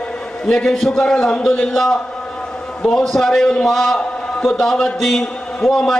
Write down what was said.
लेकिन शुक्र अल्हम्दुलिल्लाह बहुत सारे उलमा को दावत दी, वो हमारे।